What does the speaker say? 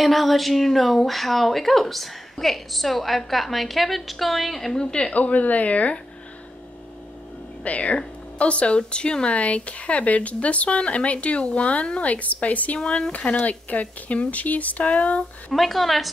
And I'll let you know how it goes. Okay, so I've got my cabbage going. I moved it over there. There. Also, to my cabbage, this one, I might do one like spicy one, kind of like a kimchi style. Michael and I